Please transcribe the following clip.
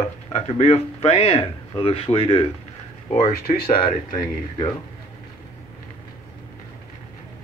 I could be a fan of the Suidu as far as two-sided thingies go.